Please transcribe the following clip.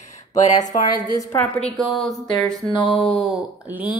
But as far as this property goes, there's no lien.